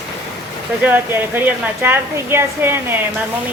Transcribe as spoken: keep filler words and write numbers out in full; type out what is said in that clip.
તો જો અત્યારે ઘડિયાળમાં ચાર થઈ ગયા છે અને મારા મમ્મી.